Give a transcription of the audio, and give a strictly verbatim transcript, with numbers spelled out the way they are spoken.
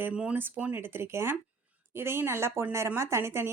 மூணு ஸ்பூன் எடுத்திருக்கேன். இதையும் நல்லா பொன்னிறமாக தனித்தனியாக.